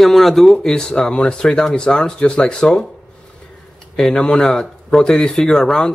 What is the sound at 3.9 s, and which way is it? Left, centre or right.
Speech, centre.